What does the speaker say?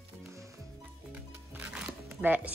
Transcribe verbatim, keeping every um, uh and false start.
Beh,